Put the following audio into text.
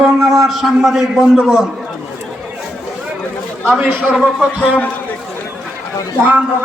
এবং আমার সাংবাদিক বন্ধুগণ, আমি সর্বপ্রথম মহান।